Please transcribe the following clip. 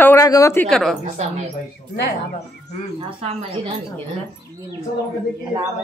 ओकरा अथी करो।